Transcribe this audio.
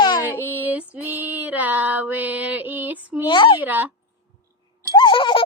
Where is Mira? Where is Mira?